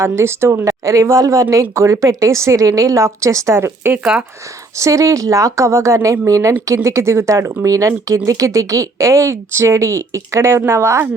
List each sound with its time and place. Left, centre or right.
0.0 s speech: right